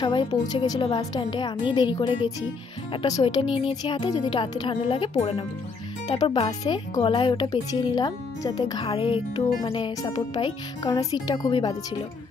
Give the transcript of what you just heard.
সবাই পৌঁছে গেছিলো বাস স্ট্যান্ডে, আমি দেরি করে গেছি। একটা সোয়েটার নিয়ে নিয়েছি হাতে, যদি রাতে ঠান্ডা লাগে পরে নেবো। তারপর বাসে গলায় ওটা পেঁচিয়ে নিলাম যাতে ঘাড়ে একটু মানে সাপোর্ট পাই, কারণ সিটটা খুবই বাজে ছিল।